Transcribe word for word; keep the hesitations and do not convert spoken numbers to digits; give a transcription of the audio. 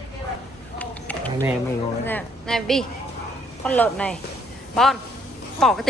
Nè mày ngồi. Nè, này Bi. Con lợn này. Bon, bỏ cái.